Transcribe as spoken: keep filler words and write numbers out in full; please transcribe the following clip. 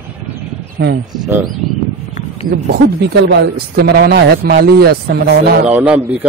हम्म। हाँ। ये तो बहुत बिकल बा सेमरौना हेतमाली या सेमरौना। सेमरौना बिकल।